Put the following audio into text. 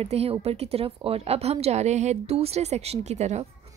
करते हैं ऊपर की तरफ और अब हम जा रहे हैं दूसरे सेक्शन की तरफ।